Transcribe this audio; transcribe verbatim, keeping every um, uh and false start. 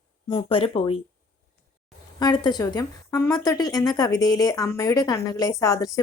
മൂപ്പര് പോയി. അടുത്ത ചോദ്യം, അമ്മത്തൊട്ടിൽ എന്ന കവിതയിലെ അമ്മയുടെ കണ്ണുകളെ സാദൃശ്യ.